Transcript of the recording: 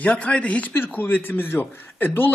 Yatayda hiçbir kuvvetimiz yok.